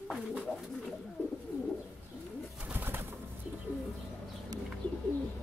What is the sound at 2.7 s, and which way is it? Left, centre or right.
Bird, right.